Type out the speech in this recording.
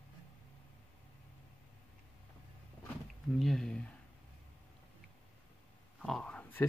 Yeah. Oh,